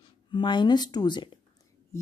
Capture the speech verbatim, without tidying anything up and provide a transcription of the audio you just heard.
minus two z.